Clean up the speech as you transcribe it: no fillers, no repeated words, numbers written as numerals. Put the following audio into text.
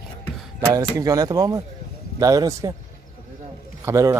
Доверенность imkoniyati bormi? Доверенность ga? Qilib.